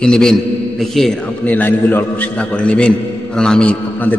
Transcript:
নেবেন, লিখে আপনি লাইনগুলো অল্প সিধা করে নেবেন, কারণ আমি আপনাদের।